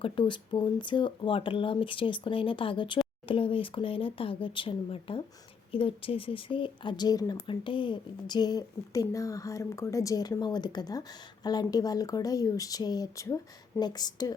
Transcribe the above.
ఒక 2 స్పూన్స్ వాటర్లో మిక్స్ చేసుకుని అయినా తాగొచ్చు, చేతిలో వేసుకుని అయినా తాగొచ్చు అనమాట. ఇది వచ్చేసేసి అజీర్ణం, అంటే తిన్న ఆహారం కూడా జీర్ణం అవ్వదు కదా, అలాంటి వాళ్ళు కూడా యూజ్ చేయొచ్చు. నెక్స్ట్.